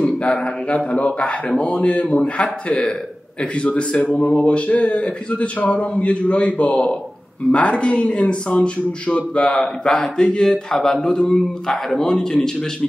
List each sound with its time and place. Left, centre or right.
0.0 s speech: centre
0.7 s speech: left
3.5 s speech: left
9.4 s speech: centre
9.9 s speech: left